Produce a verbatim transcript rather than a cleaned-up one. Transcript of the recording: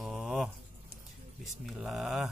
Bismillah.